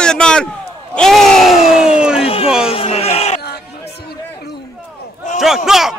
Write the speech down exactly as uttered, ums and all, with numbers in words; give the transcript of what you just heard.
Már! Ój, bazd meg! Csak, na!